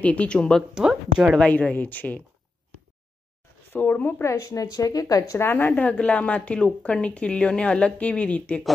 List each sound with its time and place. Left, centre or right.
0.0 s a woman's voice: left
0.8 s speech: centre
1.5 s a woman's voice: left
3.7 s speech: left
4.3 s speech: left
5.4 s a woman's voice: left